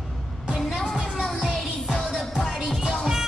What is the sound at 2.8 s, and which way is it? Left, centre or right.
Music, centre.